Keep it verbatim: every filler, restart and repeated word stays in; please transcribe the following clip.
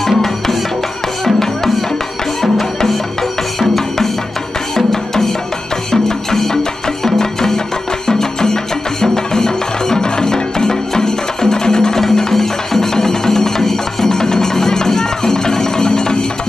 (no speech)